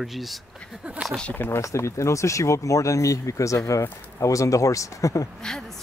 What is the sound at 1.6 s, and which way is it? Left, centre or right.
Speech, left.